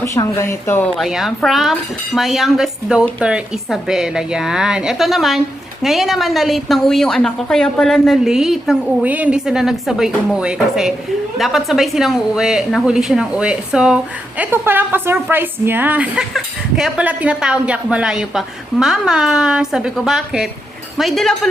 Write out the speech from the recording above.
Siyang ganito. Ayan, from my youngest daughter, Isabel. Ayan. Ito naman, ngayon naman na late ng uwi yung anak ko. Kaya pala na late ng uwi. Hindi sila nagsabay umuwi kasi dapat sabay silang uuwi. Nahuli siya ng uwi. So, ito pala pa-surprise niya. Kaya pala tinatawag niya ako malayo pa. "Mama," sabi ko, "Bakit?" May dala pala.